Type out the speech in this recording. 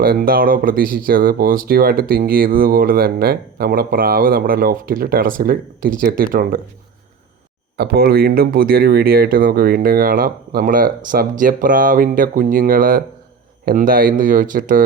എന്താണോ പ്രതീക്ഷിച്ചത്, പോസിറ്റീവായിട്ട് തിങ്ക് ചെയ്തതുപോലെ തന്നെ നമ്മുടെ പ്രാവ് നമ്മുടെ ലോഫ്റ്റിൽ ടെറസിൽ തിരിച്ചെത്തിയിട്ടുണ്ട്. അപ്പോൾ വീണ്ടും പുതിയൊരു വീഡിയോ ആയിട്ട് നമുക്ക് വീണ്ടും കാണാം. നമ്മുടെ സബ്ജപ്രാവിന്റെ കുഞ്ഞുങ്ങൾ എന്തായെന്ന് ചോദിച്ചിട്ട്.